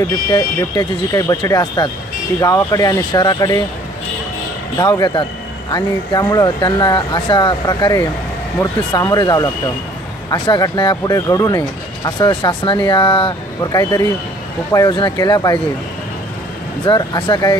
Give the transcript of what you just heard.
बिबट्याचे जी काही बछडे असतात ती गावाकडे आणि शहराकडे धाव घेतात आणि त्यामुळं त्यांना अशा प्रकारे मृत्यूस सामोरे जावं लागतं. अशा घटना यापुढे घडू नये असं शासनाने यावर काहीतरी उपाययोजना केल्या पाहिजे. जर अशा काही.